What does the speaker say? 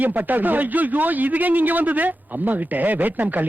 Pattavee. ஐயோ, இதுக்கு எங்க இங்க வந்தது? அம்மா கிட்ட வியட்நாம் காலனி.